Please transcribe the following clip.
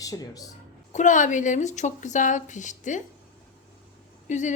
Pişiriyoruz. Kurabiyelerimiz çok güzel pişti. Üzeri